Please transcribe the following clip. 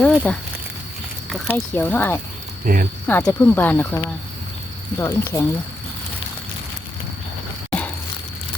ด้อจ้ะ ก็ไข่เขียวเนาะอ้าย แม่น อาจจะเพิ่งบานนะค่อยว่า ดอกยังแข็งอยู่